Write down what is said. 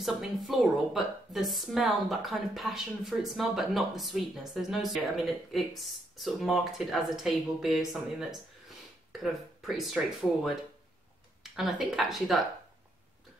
Something floral, but the smell, that kind of passion fruit smell, but not the sweetness. There's no, I mean, it's sort of marketed as a table beer, something that's kind of pretty straightforward. And I think actually that